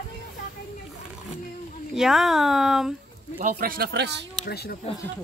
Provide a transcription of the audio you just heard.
Yum! Wow, fresh na fresh. Fresh na fresh.